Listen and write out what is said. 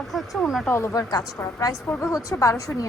থাকছে, ওড়নাটা all over কাজ করা। প্রাইস পড়বে হচ্ছে 1200।